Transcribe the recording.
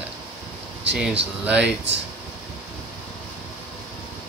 Change the lights.